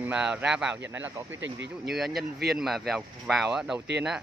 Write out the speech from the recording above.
Mà ra vào hiện nay là có quy trình, ví dụ như nhân viên mà vào đầu tiên á.